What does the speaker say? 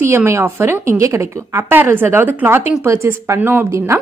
EMI ஆஃபரும் இங்கே கிடைக்கும். அப்பேரல்ஸ், அதாவது கிளாத்திங் பர்ச்சேஸ் பண்ணோம் அப்படின்னா.